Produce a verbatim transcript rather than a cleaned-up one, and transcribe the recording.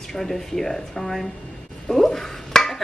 Let's try and do a few at a time. Ooh.